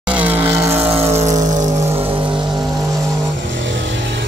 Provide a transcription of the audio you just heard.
(no speech)